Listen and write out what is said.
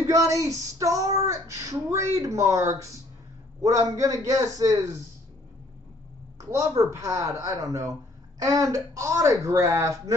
Got a Star Trademarks. What I'm going to guess is Glover pad, I don't know. And autograph.